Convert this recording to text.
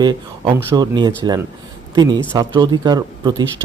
অংশ নিয়েছিলেন। তিনি ছাত্র অধিকার প্রতিষ্ঠা।